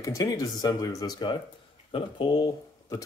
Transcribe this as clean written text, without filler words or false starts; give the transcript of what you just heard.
Continue disassembly with this guy. I'm gonna pull the